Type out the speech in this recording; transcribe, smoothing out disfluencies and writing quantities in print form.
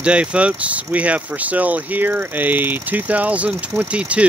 Today, folks, we have for sale here a 2022